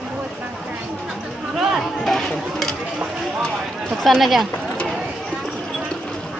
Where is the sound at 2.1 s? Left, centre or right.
Centre.